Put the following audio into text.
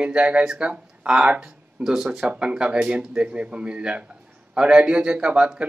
मिल जाएगा इसका 8/256 का वेरिएंट देखने को मिल जाएगा। और ऑडियो जैक का बात कर।